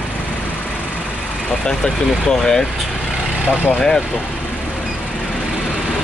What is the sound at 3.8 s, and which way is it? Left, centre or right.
Speech, centre.